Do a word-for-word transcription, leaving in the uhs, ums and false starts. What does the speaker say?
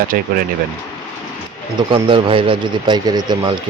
যাচাই করে নেবেন। দোকানদার ভাইরা যদি পাইকারিতে মাল।